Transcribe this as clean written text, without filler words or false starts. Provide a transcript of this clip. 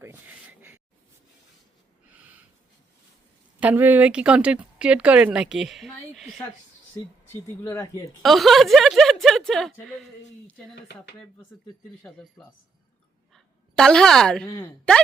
তানভীর ভাই কি content create করেন নাকি? না, একটু স্মৃতিগুলো রাখি আর কি। ও আচ্ছা আচ্ছা আচ্ছা আচ্ছা। ছেলের এই চ্যানেলে সাবস্ক্রাইব আছে 33,000 প্লাস। তালহার? হ্যাঁ। তাই।